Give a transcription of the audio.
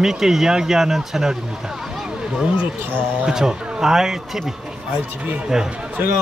재밌게 이야기하는 채널입니다. 너무 좋다. 그쵸? RTV. RTV. 네. 제가.